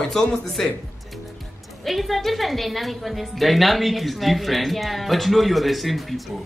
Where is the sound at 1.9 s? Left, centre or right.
Centre.